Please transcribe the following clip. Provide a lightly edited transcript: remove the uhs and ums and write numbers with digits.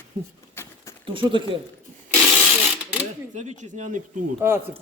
То що таке? Це вітчизняний птур. А, це.